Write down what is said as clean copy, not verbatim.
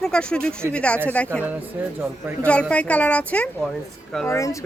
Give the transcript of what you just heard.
প্রকার সুযোগ সুবিধা আছে। দেখেন, জলপাই কালার আছে, orange colour. Orange.